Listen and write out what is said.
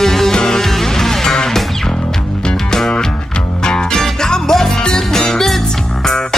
I must admit.